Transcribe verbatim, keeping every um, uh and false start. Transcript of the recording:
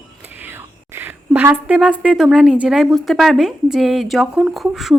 ভাজতে ভাজতে তোমরা নিজেরাই বুঝতে পারবে যে যখন খুব সুন্দর।